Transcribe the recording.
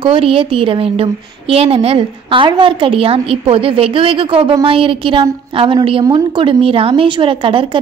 கோரியே தீர வேண்டும். ஏனெனில் ஆழ்வார்க்கடியான் இப்போது வெகு வெகு கோபமாயிருக்கிறான். அவனுடைய முன்குடுமி ராமேஸ்வர கடற்கரை.